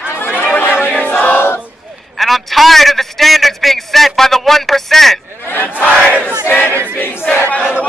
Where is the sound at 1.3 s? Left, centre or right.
Left.